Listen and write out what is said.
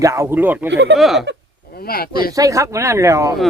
ดาวคุณรถว่าซั่น เออ มาติ ใส่คักมันนั่นแหล้ว